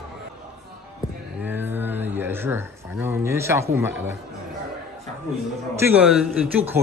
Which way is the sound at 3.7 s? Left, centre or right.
Centre.